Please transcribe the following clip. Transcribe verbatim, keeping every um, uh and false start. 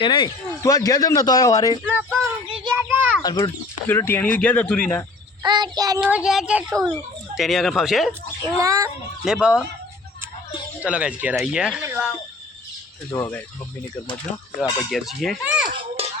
એ નહીં, તું આજ ઘેર જમ નતો આવ્યો વારે? અને પેલું પેલું ટેણીયું ઘેર જતું રહી ના? ટેણી આગળ ફાવશે? નહીં ફાવે. ચલો ગાઈસ, ઘેર આવી ગયા. જો ગાઈસ, મમ્મીને ઘરમાં છો. જો આપણે ઘેર છીએ.